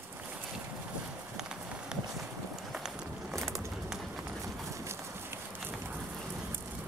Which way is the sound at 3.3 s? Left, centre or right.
Centre.